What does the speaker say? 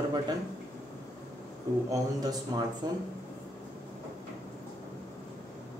Button to on the smartphone.